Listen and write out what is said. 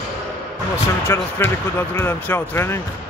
Imao sam večeras priliku da odgledam ceo trening.